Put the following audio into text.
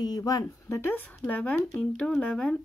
1, that is 11 into 11.